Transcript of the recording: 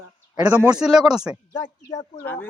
এটা তো মসজিদ করতেছে। আমি।